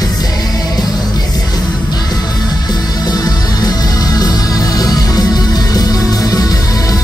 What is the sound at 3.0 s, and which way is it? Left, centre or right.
Music, left.